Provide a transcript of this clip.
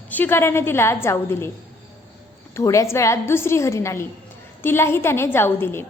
शिकाऱ्याने तिला जाऊ दिले. थोड्याच वेळात दुसरी हरीण आली. तिलाही त्याने जाऊ दिले.